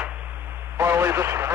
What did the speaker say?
Want to leave this.